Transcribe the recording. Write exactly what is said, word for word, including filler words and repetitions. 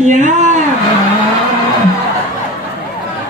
Ya.